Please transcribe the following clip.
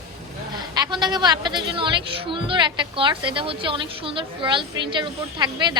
এখন দেখাবো আপনাদের জন্য অনেক সুন্দর একটা কর্স। এটা হচ্ছে অনেক সুন্দর ফ্লোরাল প্রিন্টের উপর থাকবে।